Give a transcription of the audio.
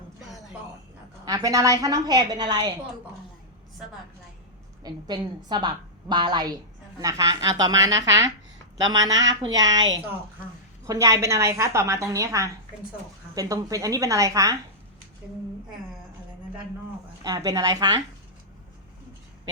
ปอดแล้วก็ เป็นอะไรคะน้องแพรเป็นอะไร ปอด สะบักไหล เป็นสะบักบาไหลนะคะต่อมานะคะ ต่อมานะคะคุณยาย ศอกค่ะ คุณยายเป็นอะไรคะ ต่อมาตรงนี้ค่ะ เป็นศอกค่ะ เป็นตรงเป็นอันนี้เป็นอะไรคะ เป็นอะไรนะด้านนอกอ่ะ เป็นอะไรคะ